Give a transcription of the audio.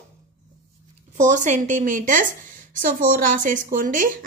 4 centimeters. So 4 రాసేసుకోండి.